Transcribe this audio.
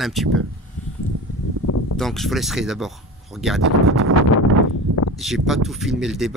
Un petit peu. Donc je vous laisserai d'abord regarder la vidéo. J'ai pas tout filmé le débat.